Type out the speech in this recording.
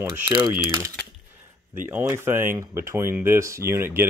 I want to show you the only thing between this unit getting